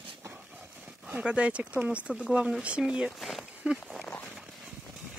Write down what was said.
Угадайте, кто у нас тут главный в семье.